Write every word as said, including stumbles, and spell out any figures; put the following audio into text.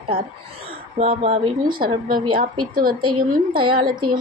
பாபாவின் சர்வ வியாபித்துவத்தையும் தயாளத்தையும்.